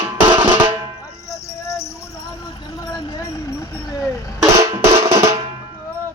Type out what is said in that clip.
ಅರಿಯದೆ ನೂರಾರು ಜನ್ಮಗಳನ್ನೇ ನೀನು ನೂಕಿರುವೆ. ಅದು.